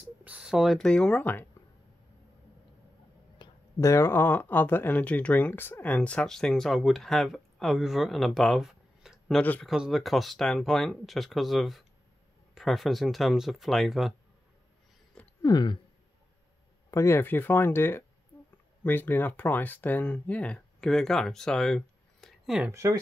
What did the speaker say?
Solidly alright. There are other energy drinks and such things I would have over and above, not just because of the cost standpoint, just because of preference in terms of flavour. But yeah, if you find it reasonably enough price, then yeah, give it a go. So yeah, shall we